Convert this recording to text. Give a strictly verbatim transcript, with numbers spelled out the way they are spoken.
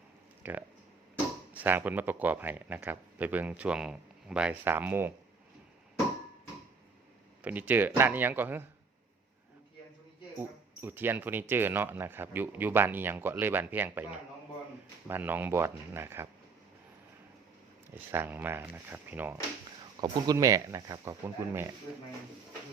ก็ สร้างเพิ่นมาประกอบให้นะครับ ไปเบิ่งช่วงบ่ายสามโมง เฟอร์นิเจอร์ร้านนี้ยังก่อนเหรอ อุเทียนเฟอร์นิเจอร์ อุอุเทียนเฟอร์นิเจอร์เนาะนะครับอยู่อยู่บ้านอีหยังก็เลยบ้านเพียงไปนี่ บ้านน้องบอล บ้านหน้องบอนนะครับ ไปสั่งมานะครับ พี่น้อง ขอบคุณคุณแม่นะครับ ขอบคุณคุณแม่ เปิดใหม่